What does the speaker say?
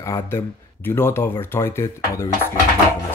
Add them. Do not over tight it, otherwise you're gonna